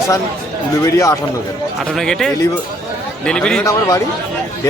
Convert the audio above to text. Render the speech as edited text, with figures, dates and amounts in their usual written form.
Uluberia 58 gate. 58 গেটে delivery. আমার বাড়ি।